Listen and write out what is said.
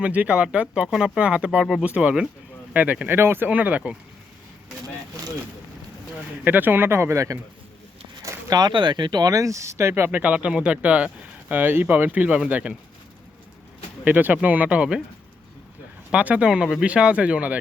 যে কালারটা তখন আপনার হাতে পাওয়ার পর বুঝতে পারবেন। এই দেখেন, এটা হচ্ছে ওনাটা, দেখো এটা হচ্ছে ওনাটা হবে। দেখেন কালারটা দেখেন, একটু অরেঞ্জ টাইপের আপনি কালারটার মধ্যে একটা ই পাবেন, ফিল পাবেন। দেখেন এটা হচ্ছে আপনার ওনাটা হবে, পাঁচ হাতে ওনা হবে, বিশাল সাইজ ওনা। দেখেন।